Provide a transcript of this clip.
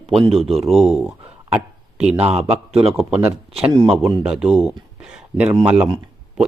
పొందుదురు. అట్టి నా భక్తులకు పునర్జన్మ ఉండదు. నిర్మలం.